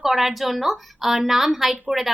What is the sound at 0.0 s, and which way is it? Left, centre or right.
A woman's voice, centre.